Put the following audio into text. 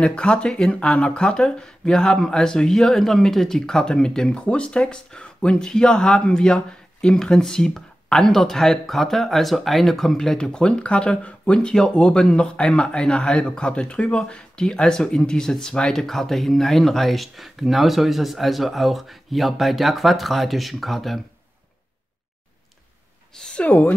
Eine Karte in einer Karte. Wir haben also hier in der Mitte die Karte mit dem Grußtext und hier haben wir im Prinzip anderthalb Karte, also eine komplette Grundkarte und hier oben noch einmal eine halbe Karte drüber, die also in diese zweite Karte hineinreicht. Genauso ist es also auch hier bei der quadratischen Karte. So, und